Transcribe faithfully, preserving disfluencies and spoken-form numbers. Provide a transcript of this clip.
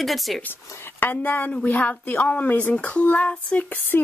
A good series. And then we have the all-amazing classic series.